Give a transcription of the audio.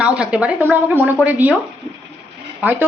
নাও থাকতে পারে, তোমরা আমাকে মনে করে দিও হয়তো।